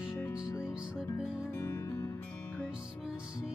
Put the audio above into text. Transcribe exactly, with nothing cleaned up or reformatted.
Shirt sleeve slipping, Christmas.